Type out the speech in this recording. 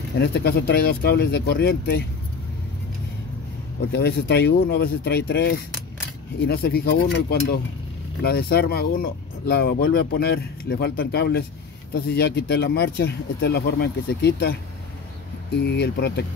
En este caso trae dos cables de corriente, porque a veces trae uno, a veces trae tres, y no se fija uno, y cuando la desarma uno, la vuelve a poner, le faltan cables. Entonces ya quité la marcha. Esta es la forma en que se quita, y el protector.